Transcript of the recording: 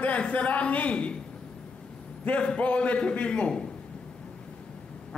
There and said, I need this boulder to be moved.